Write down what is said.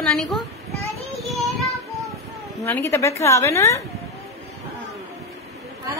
नानी को, नानी की तबीयत खराब है ना।